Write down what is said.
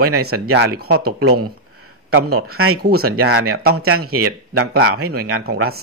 ไว้ในสัญญาหรือข้อตกลง กำหนดให้คู่สัญญาเนี่ยต้องแจ้งเหตุดังกล่าวให้หน่วยงานของรัฐ